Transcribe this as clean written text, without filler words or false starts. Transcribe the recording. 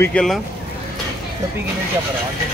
கோபிக்கெல்லாம்? தொப்பிக்கு 150 ரூபா.